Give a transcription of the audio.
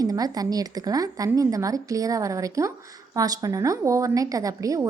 இந்த மாதிரி தண்ணி எடுத்துக்கலாம். தண்ணி இந்த மாதிரி கிளியராக வர வரைக்கும் வாஷ் பண்ணணும். ஓவர் நைட் அதை அப்படியே.